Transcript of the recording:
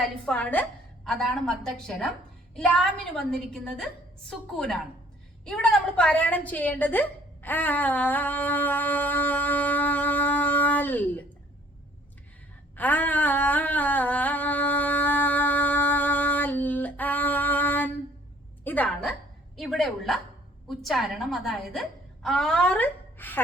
അലിഫാണ്, അതാണ് മദ്ദക്ഷരം. ലാമിന് വന്നിരിക്കുന്നത് സുക്കൂനാണ്. ഇവിടെ നമ്മൾ പാരായണം ചെയ്യേണ്ടത് all all an. ഇതാണ് ഇവിടെയുള്ള ഉച്ചാരണം. അതായത് 6.